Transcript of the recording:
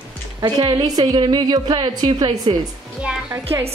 Okay, Lisa, you're going to move your player 2 places. Yeah. Okay,